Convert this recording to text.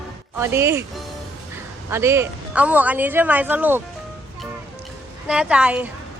ออดี้ ออดี้ เอาหมวกอันนี้ใช่ไหมสรุป แน่ใจ